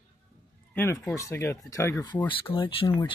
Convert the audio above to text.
And of course they got the Tiger Force collection, which